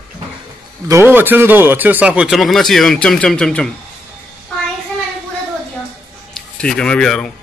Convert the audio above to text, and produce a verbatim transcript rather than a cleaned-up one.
धो अच्छे से, धो अच्छे से, साफ हो, चमकना चाहिए एकदम चम चम चम चम। पानी से मैंने पूरा धो दिया। ठीक है, मैं भी आ रहा हूँ।